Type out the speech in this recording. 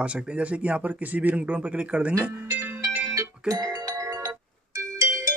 सकते हैं। जैसे कि यहाँ पर किसी भी रिंगटोन पर क्लिक कर देंगे, ओके।